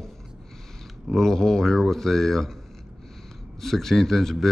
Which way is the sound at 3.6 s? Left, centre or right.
Centre.